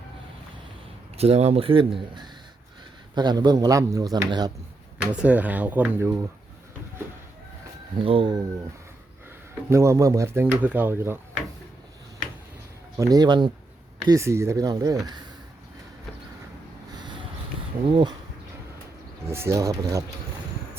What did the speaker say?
แสดงว่าเมื่อคืนนี่ พากันมาเบิ่งหมอลำอยู่สั่นนะครับมาเซอร์หาคนอยู่ โอ้ นึกว่าเมื่อเหมือนยังอยู่คือเก่าอยู่เนาะ วันนี้วันที่ 4นะพี่น้องเด้อ โอ้ เสียวครับนะครับ